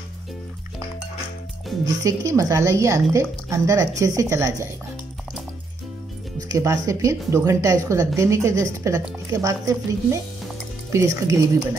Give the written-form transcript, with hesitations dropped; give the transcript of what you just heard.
जिससे कि मसाला ये अंदर अंदर अच्छे से चला जाएगा। उसके बाद से फिर 2 घंटा इसको रख देने के, रेस्ट पे रखने के बाद से फ्रिज में फिर इसका ग्रेवी बना।